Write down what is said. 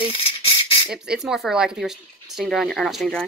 It's more for like if you were steam drying or not steam drying.